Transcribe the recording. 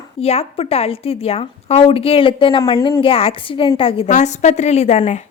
ಯಾಕೆ ಪುಟ್ಟ ಅಳ್ತಿದ್ಯಾ? ಆ ಹುಡ್ಗಿ ಹೇಳುತ್ತೆ, ನಮ್ಮ ಅಣ್ಣನ್ಗೆ ಆಕ್ಸಿಡೆಂಟ್ ಆಗಿದೆ, ಆಸ್ಪತ್ರೆಲಿದ್ದಾನೆ.